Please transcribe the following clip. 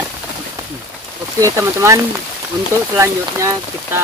Oke teman-teman, untuk selanjutnya kita